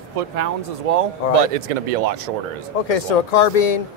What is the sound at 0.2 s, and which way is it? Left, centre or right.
Speech, right.